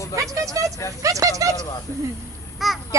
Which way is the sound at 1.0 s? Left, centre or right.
Right.